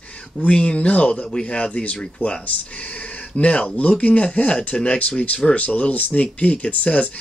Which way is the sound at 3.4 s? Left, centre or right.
Left.